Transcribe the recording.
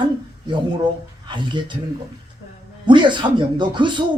영으로 알게 되는 겁니다. 우리의 사명도 그.